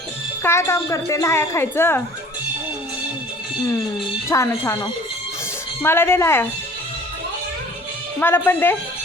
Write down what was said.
काय काम करते? लाह्या खायचं? छान छान. मला दे लाह्या, मला पण दे.